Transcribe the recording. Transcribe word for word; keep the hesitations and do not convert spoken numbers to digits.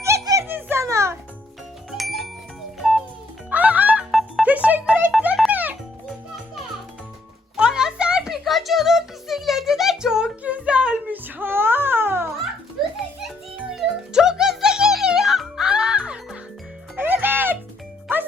Getirdi sana. Aa, teşekkür ettin mi? Ay Asel, Pikachu'nun bisikleti de çok güzelmiş ha. Çok hızlı geliyor. Aa, evet. Ay.